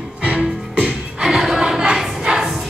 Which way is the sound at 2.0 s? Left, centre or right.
Centre.